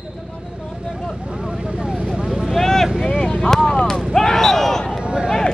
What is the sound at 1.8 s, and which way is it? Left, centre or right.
Vehicle, centre.